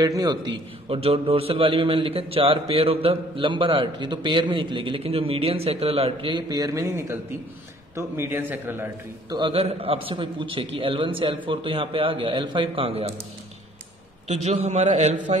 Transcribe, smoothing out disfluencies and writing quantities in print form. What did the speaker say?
नहीं होती। और जो डोर्सल वाली में मैंने लिखा 4 pair of the lumbar artery, तो पेयर में निकलेगी, लेकिन जो median sacral artery है ये पेयर में नहीं निकलती, तो median sacral artery. तो अगर आपसे कोई पूछे कि L1 से L4 तो यहाँ पे आ गया, L5 कहाँ गया, तो जो हमारा L5